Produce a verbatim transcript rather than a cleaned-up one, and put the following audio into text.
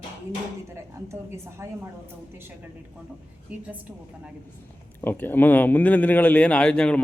ಹಿಂದುಳಿದಿದ್ದಾರೆ, ಅಂಥವ್ರಿಗೆ ಸಹಾಯ ಮಾಡುವಂಥ ಉದ್ದೇಶಗಳನ್ನ ಇಟ್ಕೊಂಡು ಈ ಟ್ರಸ್ಟ್ ಓಪನ್ ಆಗಿದೆ ಸರ್. ಓಕೆ, ಮುಂದಿನ ದಿನಗಳಲ್ಲಿ ಏನು ಆಯೋಜನೆಗಳು?